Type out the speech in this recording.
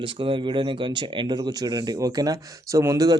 తెలుసుకుందాం. వీడియోని కొంచెం ఎండ్ వరకు చూడండి, ఓకేనా? సో ముందుగా.